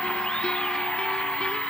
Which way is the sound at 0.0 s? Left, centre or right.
Left.